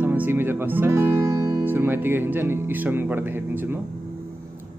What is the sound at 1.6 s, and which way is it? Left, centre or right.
Speech, right.